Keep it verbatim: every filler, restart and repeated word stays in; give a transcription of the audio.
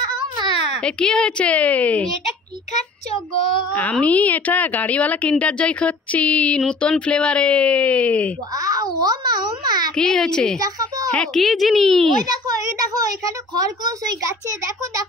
মা, এ কি হয়েছে? তুমি এটা কি খাচ্ছ গো? আমি এটা গাড়িওয়ালা কিন্ডার জয় খাচ্ছি নতুন ফ্লেভারে। ওয়াও, ও মা, ও মা, কি হয়েছে? দেখাবো? হ্যাঁ, কি জিনিস? ওই দেখো, এই দেখো, এখানে খরগোশ ওই গাছে, দেখো দেখো।